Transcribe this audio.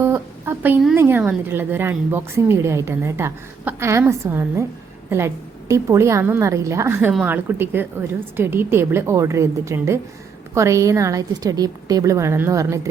അപ്പോൾ ഇന്ന് ഞാൻ വന്നിട്ടുള്ളത് ഒരു അൺബോക്സിങ് വീഡിയോ ആയിട്ടാണ് കേട്ടോ. അപ്പോൾ ആമസോണിൽ നിന്ന് നല്ല അടിപൊളിയാണെന്നറിയില്ല, മാളുക്കുട്ടിക്ക് ഒരു study table order ചെയ്തിട്ടുണ്ട്. കുറേ നാളായിട്ട് സ്റ്റഡി ടേബിൾ വേണമെന്ന് പറഞ്ഞ്.